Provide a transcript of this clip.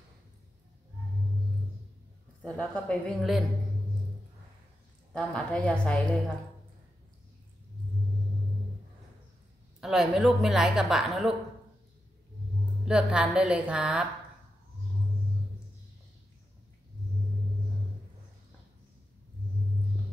เสร็จแล้วก็ไปวิ่งเล่น ตามอัธยาศัยเลยค่ะ อร่อยไหมลูกมีหลายกระบะนะลูก เลือกทานได้เลยครับ